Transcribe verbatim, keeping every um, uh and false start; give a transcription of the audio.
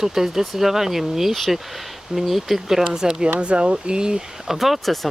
Tutaj zdecydowanie mniejszy, mniej tych gron zawiązał i owoce są.